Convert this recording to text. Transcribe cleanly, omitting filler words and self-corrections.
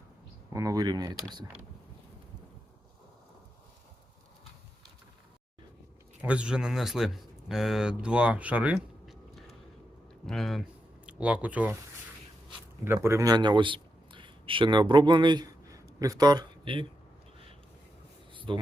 Воно вирівняється все. Ось вже нанесли два шари лаку цього. Для порівняння ось ще не оброблений ліхтар і з двома.